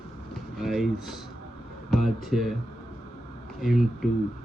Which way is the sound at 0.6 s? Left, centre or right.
Centre.